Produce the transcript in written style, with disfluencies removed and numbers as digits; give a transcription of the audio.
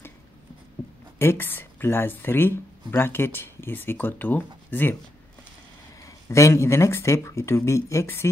X plus 3 bracket is equal to 0. Then in the next step, it will be x.